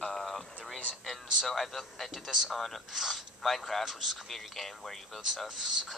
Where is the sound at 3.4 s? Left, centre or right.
Centre.